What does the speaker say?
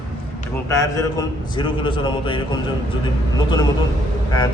এবং টায়ার যেরকম 0 কিলো চলার মতো, এরকম যদি নতুনের মতো।